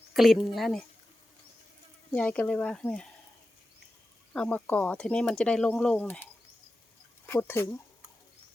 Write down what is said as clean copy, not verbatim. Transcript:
กลิ่นแล้วเนี่ย ยายก็เลยว่าเนี่ย เอามาก่อทีนี้มันจะได้โล่งๆหน่อย พูดถึง